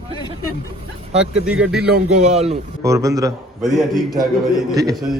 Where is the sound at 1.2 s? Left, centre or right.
Centre.